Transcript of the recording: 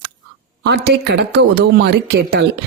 ஆற்றை கடக்க உதவுமாறு கேட்டாள்.